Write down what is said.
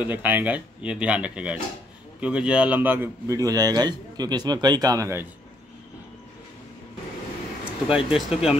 दिखाएंगे गाइस, ये ध्यान रखेगा गाइस, क्योंकि ज़्यादा लंबा वीडियो हो जाएगा गाइस, क्योंकि इसमें कई काम है गाइस। तो गाइस देख सकते हो कि हम।